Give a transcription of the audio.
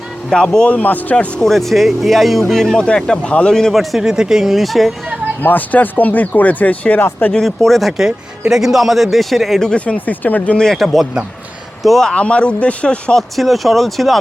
Double masters করেছে, এআইইউবির মতো একটা ভালো ইউনিভার্সিটি থেকে ইংলিশে মাস্টার্স কমপ্লিট করেছে, সে রাস্তায় যদি পড়ে থাকে, এটা কিন্তু আমাদের দেশের এডুকেশন সিস্টেমের জন্যই একটা বদনাম। তো আমার উদ্দেশ্য সৎ ছিল, সরল ছিল।